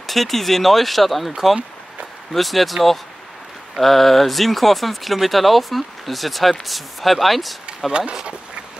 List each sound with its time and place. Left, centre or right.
0.0 s speech: centre
2.3 s speech: centre
7.9 s speech: right